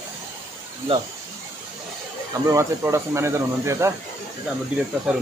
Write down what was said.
ल, हाम्रो उहाँ चाहिँ प्रोडक्सन म्यानेजर हुनुहुन्थ्यो यता, यो चाहिँ हाम्रो डिरेक्टर सर।